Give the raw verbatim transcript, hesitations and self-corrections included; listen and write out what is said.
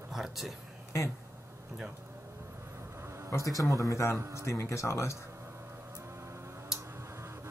Heartsia? En. Joo. Ostitko sä muuten mitään Steamin kesäaleista?